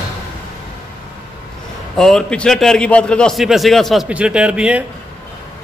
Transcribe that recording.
और पिछले टायर की बात करें तो 80 पैसे के आसपास पिछले टायर भी हैं।